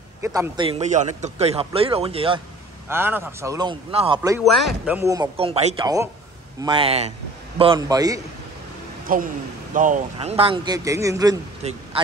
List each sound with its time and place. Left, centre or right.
0.2 s a man's voice: centre
4.5 s a man's voice: centre
9.0 s a man's voice: right